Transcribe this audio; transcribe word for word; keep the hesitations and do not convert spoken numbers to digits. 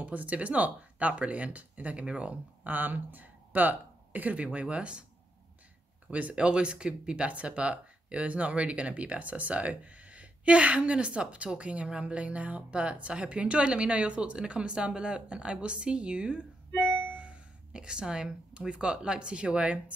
Positive. It's not that brilliant, don't get me wrong. Um, but it could have been way worse. It was it always could be better, but it was not really gonna be better. So yeah, I'm gonna stop talking and rambling now, but I hope you enjoyed. Let me know your thoughts in the comments down below, and I will see you next time. We've got Leipzig away.